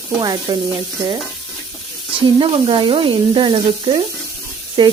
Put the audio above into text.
உப்பும் ஆட் பண்ணியாச்சு. சின்ன வெங்காயம் எந்த அளவுக்கு.